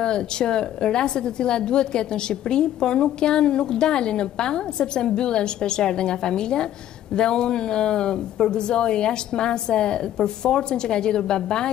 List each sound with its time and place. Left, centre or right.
0.0 s a woman's voice: left